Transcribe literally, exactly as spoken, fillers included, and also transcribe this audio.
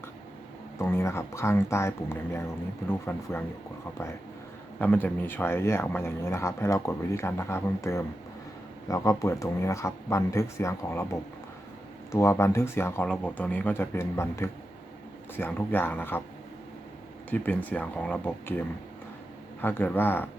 ตรงนี้นะครับ ข้างใต้ปุ่มแดงๆตรงนี้เป็นรูปฟันเฟืองอยู่กดเข้าไป แล้วมันจะมี choice แยกออกมาอย่างนี้นะครับ ให้เรากดไปที่การตั้งค่าเพิ่มเติม แล้วก็เปิดตรงนี้นะครับ บันทึกเสียงของระบบ ตัวบันทึกเสียงของระบบตรงนี้ก็จะเป็นบันทึก เสียงทุกอย่างนะครับ ที่เป็นเสียงของระบบเกม ถ้าเกิดว่า